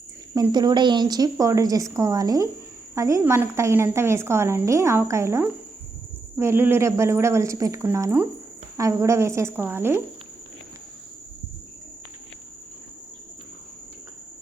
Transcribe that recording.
మెంతులు కూడా వేయించి పౌడర్ చేసుకోవాలి. అది మనకు తగినంత వేసుకోవాలండి ఆవకాయలో. వెల్లుల్లి రెబ్బలు కూడా ఒలిచి పెట్టుకున్నాను, అవి కూడా వేసేసుకోవాలి.